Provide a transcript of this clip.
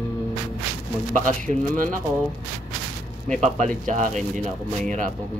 Magbakasyon naman ako, may papalit sa akin, hindi na ako mahirapan.